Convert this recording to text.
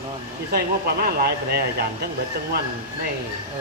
ที่ใช้งบประมาณหลายปานใดอาจารย์ทั้งเบิดทั้งมวลใน